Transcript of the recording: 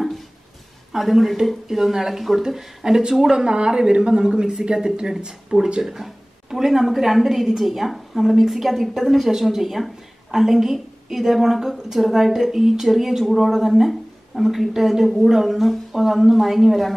അതും കൂടി ഇട്ട് ഇതൊന്ന് ഇളക്കി കൊടുത്ത് അതിന്റെ ചൂടൊന്ന് ആറി വരുമ്പോൾ നമുക്ക് മിക്സിക്കകത്ത് ഇട്ടടിച്ച് പൊടിച്ചെടുക്കാം. പുളി നമുക്ക് രണ്ട് രീതി ചെയ്യാം. നമ്മൾ മിക്സിക്കകത്ത് ഇട്ടതിന് ശേഷവും ചെയ്യാം, അല്ലെങ്കിൽ ഇതേ കണക്ക് ചെറുതായിട്ട് ഈ ചെറിയ ചൂടോടെ തന്നെ നമുക്കിട്ട് അതിന്റെ കൂടെ ഒന്ന് മയങ്ങി വരാൻ.